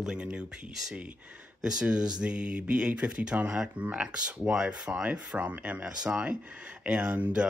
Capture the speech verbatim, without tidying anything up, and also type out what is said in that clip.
Building a new P C. This is the B eight fifty Tomahawk Max Wi-Fi from M S I, and uh,